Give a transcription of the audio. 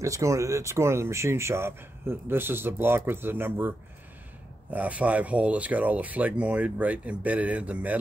It's going to the machine shop. This is the block with the number 5 hole. It's got all the flegmoid right embedded into the metal.